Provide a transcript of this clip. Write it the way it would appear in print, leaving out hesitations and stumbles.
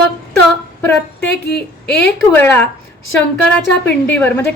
फक्त प्रत्येकी एक वेळा शंकराच्या पिंडीवर म्हणजे.